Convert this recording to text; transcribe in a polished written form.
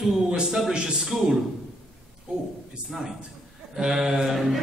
To establish a school. Oh, it's night.